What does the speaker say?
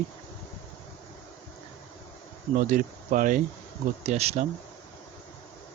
নদীর পাড়ে ঘুরতে আসলাম।